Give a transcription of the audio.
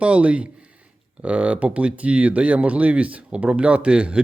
Сталий по плиті, дає можливість обробляти.